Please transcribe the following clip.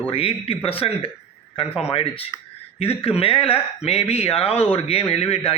ஒரு 80% கன்ஃபார்ம் ஆயிடுச்சு. இதுக்கு மேலே மேபி யாராவது ஒரு கேம் எலிவேட் ஆகி.